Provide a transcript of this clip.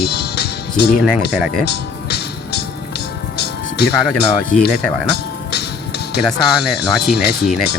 ရေလေးအနည်းငယ်ထည့်လိုက်တယ်ဒီတစ်ခါတော့ကျွန်တော်ရေလေးထည့်ပါတယ်နော်ကဲဒါဆားနဲ့နွားချေးနဲ့ရေနဲ့ကျွန်